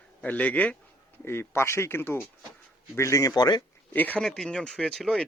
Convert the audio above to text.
লেগে এই পাশেই কিন্তু বিল্ডিংয়ে পড়ে। এখানে তিনজন শুয়েছিল।